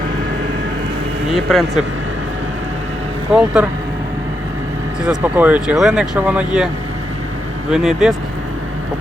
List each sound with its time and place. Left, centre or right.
1.3 s speech: centre
3.3 s speech: centre
5.0 s speech: centre
7.7 s speech: centre